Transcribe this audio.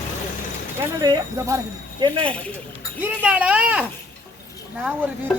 என்னது? இத பாருங்க. என்ன? இருந்தாலும் நான் ஒரு வீதி.